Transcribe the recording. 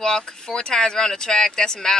Walk 4 times around the track. That's a mile.